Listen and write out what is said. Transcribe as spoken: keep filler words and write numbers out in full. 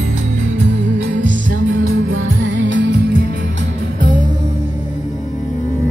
Summer wine. Oh.